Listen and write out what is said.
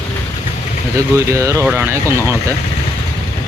ഇത് ഗുരുവായൂർ റോഡാണ് കുന്നംകുളത്തെ.